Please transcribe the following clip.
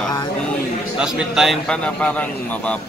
Tapos may time pa na parang.